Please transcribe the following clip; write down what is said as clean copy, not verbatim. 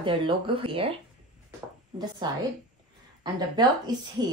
Their logo here on the side, and the belt is here.